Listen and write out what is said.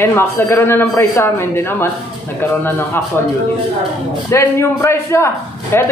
NMAX, nagkaroon na ng price sa amin, then a month, nagkaroon na ng actual unit. Then yung price niya, eto.